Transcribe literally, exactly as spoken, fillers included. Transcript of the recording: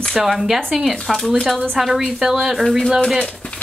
So I'm guessing it probably tells us how to refill it or reload it.